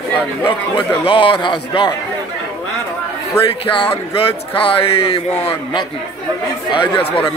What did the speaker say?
And look what the Lord has done. Free canned goods, I ain't want nothing. I just want to